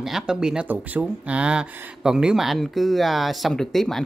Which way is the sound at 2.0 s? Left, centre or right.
Centre.